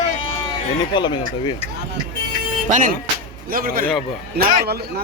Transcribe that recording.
ఎన్ని పళ్ళ మీద ఉంటాయి? పని. అయ్యా అబ్బా. నాలుగు.